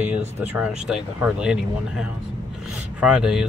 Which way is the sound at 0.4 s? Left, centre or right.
Centre.